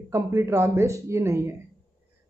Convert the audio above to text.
Complete राग द्वेष ये नहीं है।